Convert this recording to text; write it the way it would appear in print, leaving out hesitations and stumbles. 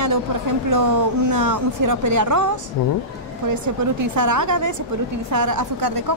Por ejemplo, un sirope de arroz, se puede utilizar ágave, se puede utilizar azúcar de coco.